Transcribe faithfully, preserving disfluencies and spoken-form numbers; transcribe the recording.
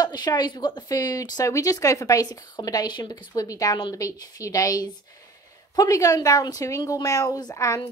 Got the shows, we've got the food, so we just go for basic accommodation because we'll be down on the beach a few days. Probably going down to Ingoldmells and